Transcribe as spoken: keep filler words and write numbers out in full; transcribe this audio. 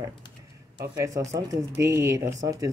Okay, so something's dead or something's